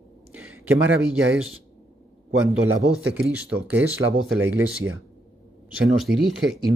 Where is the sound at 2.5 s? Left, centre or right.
Right.